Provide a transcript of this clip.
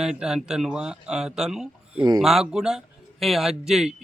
అతను మాకు కూడా ఏ అజ్జయ్.